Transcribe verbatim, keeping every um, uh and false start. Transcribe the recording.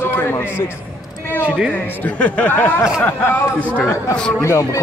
She came out sixty. She did? You stupid. You stupid. You know, I'm.